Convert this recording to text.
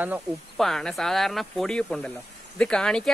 ഉപ്പാണ്, സാധാരണ പൊടിയുപ്പുണ്ടല്ലോ, ഇത് കാണിക്കാൻ.